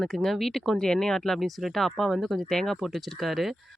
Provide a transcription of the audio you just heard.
எனக்குங்க வீட்டுக்கு கொஞ்சம் எண்ணெய் ஆட்டலாம் அப்படின்னு சொல்லிட்டு அப்பா வந்து கொஞ்சம் தேங்காய் போட்டு வச்சிருக்காரு.